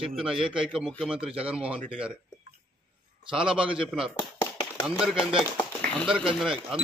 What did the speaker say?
చెప్పిన ఏకైక ముఖ్యమంత్రి జగన్మోహన్ రెడ్డి గారే. చాలా బాగా చెప్పినారు, అందరికి అందాయి, అందరికి అందినాయి.